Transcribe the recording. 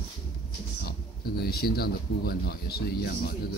好，这个心脏的部分哈也是一样哈，这个。